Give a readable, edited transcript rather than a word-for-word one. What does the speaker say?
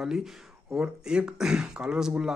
वाली, और एक काला रसगुल्ला।